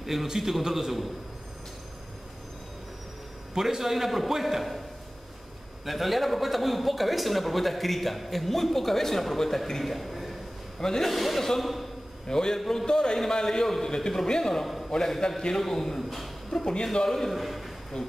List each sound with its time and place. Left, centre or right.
0.0 s a man's voice: centre
3.5 s speech: centre
5.9 s speech: centre
10.8 s a man's voice: centre
11.1 s a man's voice: centre
12.3 s a man's voice: centre
14.9 s a man's voice: centre
17.3 s a man's voice: centre
17.9 s speech: centre